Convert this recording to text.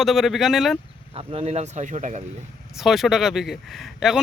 কত করে বিঘা নিলেন? আপনার নিলাম 600 টাকা বিঘে। 600 টাকা বিঘে। এখন।